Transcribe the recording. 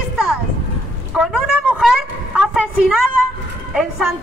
Con una mujer asesinada en Santa